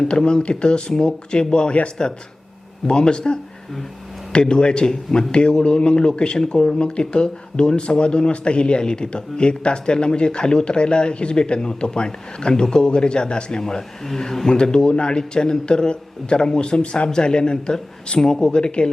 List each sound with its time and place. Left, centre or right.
0.0 s a man's voice: left